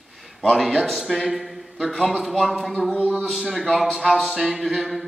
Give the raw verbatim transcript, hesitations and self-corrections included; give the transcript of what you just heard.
While he yet spake, there cometh one from the ruler of the synagogue's house, saying to him,